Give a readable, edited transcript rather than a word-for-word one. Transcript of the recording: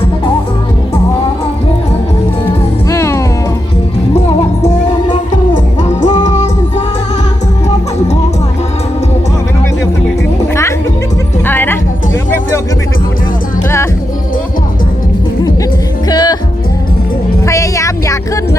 ฮะ อะไรนะ เหลือแป๊บเดียวขึ้นไปถึงนู่นแล้ว เหรอ คือ พยายามอยากขึ้น